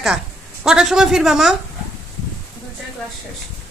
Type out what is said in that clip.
কটার সময় ফিরবা মা? 2টায় ক্লাস শেষ।